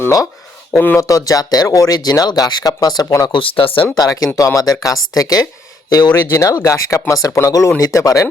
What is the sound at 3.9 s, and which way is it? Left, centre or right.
Speech, left.